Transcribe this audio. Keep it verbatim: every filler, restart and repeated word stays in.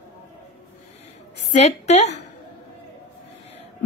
Cette.